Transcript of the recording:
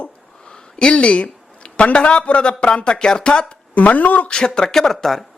ಇಲ್ಲಿ ಪಂಢರಾಪುರದ ಪ್ರಾಂತಕ್ಕೆ ಅರ್ಥಾತ್ ಮಣ್ಣೂರು ಕ್ಷೇತ್ರಕ್ಕೆ ಬರ್ತಾರೆ.